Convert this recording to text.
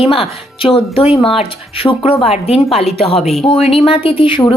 পূর্ণিমা 14ই March শুক্রবার দিন পালিত হবে। পূর্ণিমা তিথি শুরু।